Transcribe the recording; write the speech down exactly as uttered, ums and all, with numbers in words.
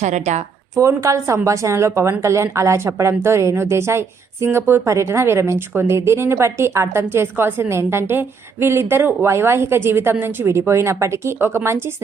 Phone call సంభాషణలో పవన్ కళ్యాణ్ అలా చెప్పడంతో రేణు దేశాయ్ సింగపూర్ పర్యటన విరమించుకుంది. దీనిని బట్టి అర్థం చేసుకోవాల్సింది ఏంటంటే, వీళ్ళిద్దరూ వైవాహిక జీవితం నుంచి విడిపోయినప్పటికీ ఒక మంచి.